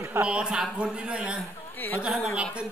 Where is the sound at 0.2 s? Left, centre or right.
Centre.